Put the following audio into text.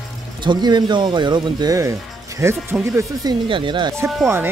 전기뱀장어가 여러분들 계속 전기를 쓸 수 있는 게 아니라 세포 안에